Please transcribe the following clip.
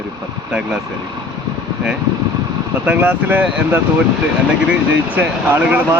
ഒരു 10ാം ക്ലാസ് വരെ. 10ാം ക്ലാസ്സിലെ എന്താ തോറ്റ് അല്ലെങ്കിൽ ജയിച്ച ആളുകൾ.